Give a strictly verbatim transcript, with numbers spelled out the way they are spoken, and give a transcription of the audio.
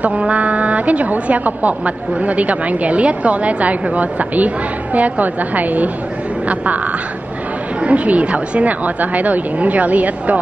動啦，跟住好似一個博物館嗰啲咁樣嘅。呢一個呢就係佢個仔，呢一個就係阿爸。跟住而頭先呢，我就喺度影咗呢一個。